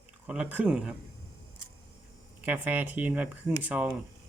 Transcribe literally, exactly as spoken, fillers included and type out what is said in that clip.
คนละครึ่งครับ กาแฟทีนไปครึ่งซอง